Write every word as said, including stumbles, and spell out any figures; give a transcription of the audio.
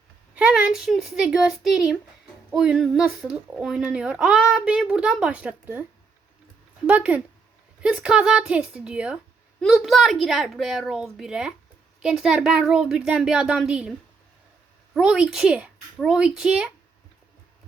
Hemen şimdi size göstereyim oyun nasıl oynanıyor. Aa, beni buradan başlattı. Bakın. Hız kaza testi diyor. Noob'lar girer buraya Row bire. Gençler, ben Row birden bir adam değilim. Row iki. Row iki.